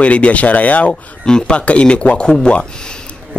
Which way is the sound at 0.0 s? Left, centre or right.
Left.